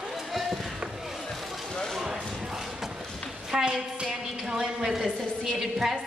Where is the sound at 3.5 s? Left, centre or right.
Centre.